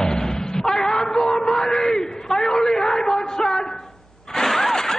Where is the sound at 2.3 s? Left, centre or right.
Centre.